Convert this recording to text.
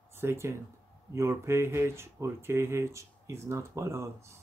Second, your pH or KH is not balanced.